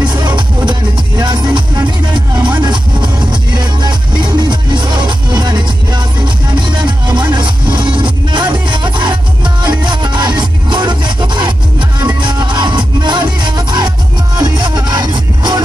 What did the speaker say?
సోకు దాని చీరాసింగుల మీద నా మనసు, చీరెట్ల కట్టింది దాని సోకు దాని చీరాసింగుల మీద నా మనసు. ఉన్నదిరా ఉన్నదిరా అది సిక్కుడు చెట్టుకున్నదిరా, ఉన్నదిరా ఉన్నదిరా అది సిక్కుడు.